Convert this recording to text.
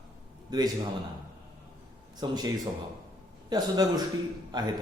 द्वेषभावना, संशयी स्वभाव, या सुद्धा गोष्टी आहेत.